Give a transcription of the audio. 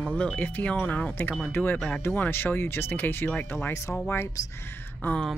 I'm a little iffy on. I don't think I'm gonna do it, but I do want to show you just in case you like the Lysol wipes.